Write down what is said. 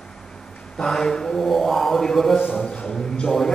但係哇，我哋覺得神同在。